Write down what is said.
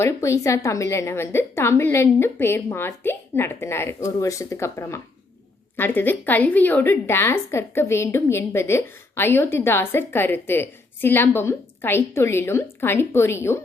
ஒரு பைசா தமிழனை வந்து தமிழன்னு பேர் மாற்றி நடத்தினார் ஒரு வருஷத்துக்கு அப்புறமா. அடுத்தது கல்வியோடு டேஸ் கற்க வேண்டும் என்பது அயோத்திதாசர் கருத்து. சிலம்பம், கைத்தொழிலும், கணிப்பொறியும்,